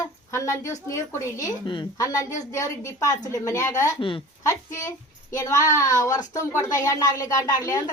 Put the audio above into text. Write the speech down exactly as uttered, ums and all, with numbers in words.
ಹನ್ನೊಂದ್ ದಿವ್ಸ ನೀರ್ ಕುಡಿಲಿ, ಹನ್ನೊಂದ್ ದಿವ್ಸ ದೇವ್ರಿಗೆ ದೀಪ ಹಚ್ಚಲಿ ಮನ್ಯಾಗ. ಹಚ್ಚಿ ಏನ್ವಾ ವರ್ಷ ತುಂಬ ಕೊಡ್ದ ಹೆಣ್ಣಾಗ್ಲಿ ಗಂಡಾಗ್ಲಿ ಅಂದ್ರ.